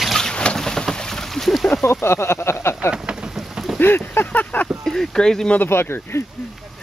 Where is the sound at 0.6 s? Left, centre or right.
Centre.